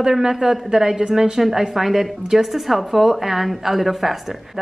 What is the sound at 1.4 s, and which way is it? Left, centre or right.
A woman's voice, centre.